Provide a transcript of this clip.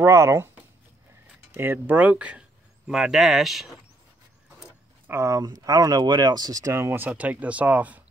Throttle. It broke my dash. I don't know what else it's done once I take this off.